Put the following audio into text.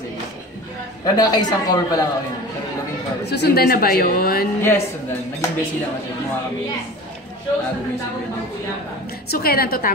Pero nakakaisang cover pa lang ako yun. Pero looking forward. Susundan na ba yun? Yes, sundan. Naging busy lang kasi gumawa kami ng music video. So, kailan to?